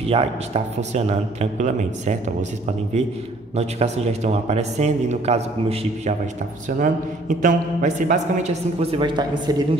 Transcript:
Já está funcionando tranquilamente, certo? Vocês podem ver, notificações já estão aparecendo e no caso o meu chip já vai estar funcionando. Então vai ser basicamente assim que você vai estar inserindo um